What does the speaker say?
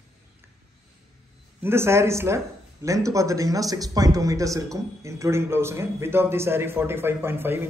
இந்த சாரீஸில் லென்த் பார்த்துட்டிங்கன்னா 6.2 மீட்டர்ஸ் இருக்கும், including ப்ளவுஸுங்க. Width of the saree 45.5.